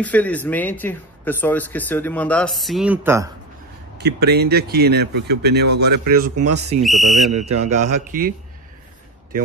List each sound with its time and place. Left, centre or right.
0.0 s speech: centre
4.0 s speech: right
6.4 s speech: right
6.8 s speech: centre
7.6 s speech: centre